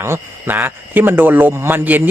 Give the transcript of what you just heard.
งนะที่มันโดนลมมันเย็น